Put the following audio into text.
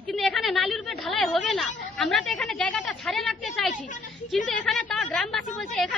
কিন্তু এখানে নালির উপরে ঢালাই হবে না। আমরা তো এখানে জায়গাটা ছাড়ে রাখতে চাইছি, কিন্তু এখানে তা গ্রামবাসী বলছে এখানে।